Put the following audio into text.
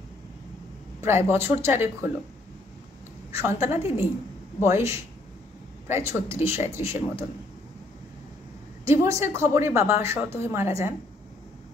প্রায় বছর চারেক হলো, সন্তানাদি নেই, বয়স প্রায় 36-37-এর মতন। ডিভোর্সের খবরে বাবা আশাহত হয়ে মারা যান।